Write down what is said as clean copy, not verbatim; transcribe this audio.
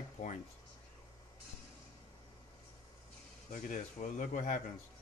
Points. Look at this. Well, look what happens.